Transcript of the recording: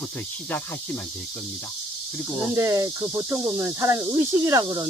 부터 시작하시면 될 겁니다. 그리고 그런데 그 보통 보면 사람이 의식이라 그러면.